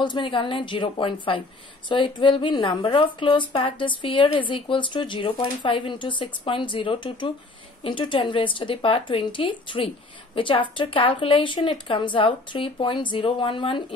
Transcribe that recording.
Moles में निकालना है 0.5. So it will be number of close packed sphere is equals to 0.5 into 6.022 into 10 raised to the power 23, which after calculation it comes out 3.011.